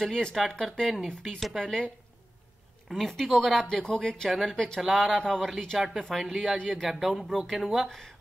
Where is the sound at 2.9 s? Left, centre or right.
Centre.